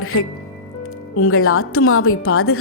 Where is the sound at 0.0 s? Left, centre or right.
Left.